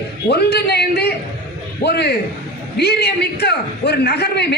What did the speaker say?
ஒன்றிணைந்து ஒரு வீரியமிக்க ஒரு நகர்வை.